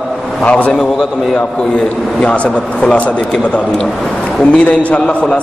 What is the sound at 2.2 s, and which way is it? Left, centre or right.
Speech, centre.